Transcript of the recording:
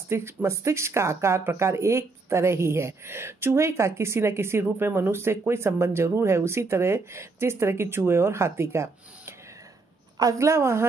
मस्तिष्क का आकार प्रकार एक तरह ही है। चूहे का किसी न किसी रूप में मनुष्य से कोई संबंध जरूर है, उसी तरह जिस तरह की चूहे और हाथी का। अगला वहाँ।